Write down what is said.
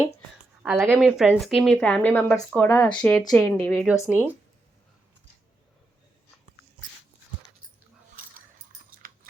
అలాగే మీ ఫ్రెండ్స్కి, మీ family members కూడా షేర్ చేయండి వీడియోస్ని.